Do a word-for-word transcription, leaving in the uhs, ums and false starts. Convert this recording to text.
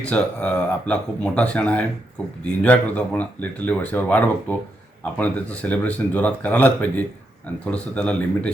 आपला खूप मोठा क्षण आहे, खूप एन्जॉय करतो आपण, लिटरली वर्षावर वाट बघतो आपण. त्याचं सेलिब्रेशन जोरात करायलाच पाहिजे आणि थोडंसं त्याला लिमिटेशन.